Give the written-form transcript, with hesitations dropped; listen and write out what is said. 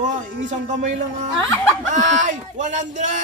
Isang kamay lang ah. Ay! 100!